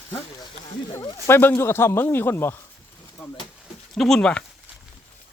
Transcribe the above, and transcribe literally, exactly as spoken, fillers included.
ไปเบิ่งอยู่กระท่อมเบิ่งมีคนบ่ อยู่พุ่นวะ